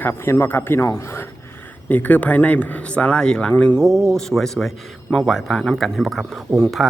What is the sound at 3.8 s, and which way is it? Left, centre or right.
Speech, centre.